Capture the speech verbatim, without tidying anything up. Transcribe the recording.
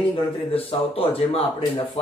ગણતરી દર્શાવતો, જેમાં આપણે નફા.